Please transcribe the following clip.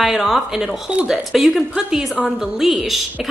it off and it'll hold it. But you can put these on the leash. It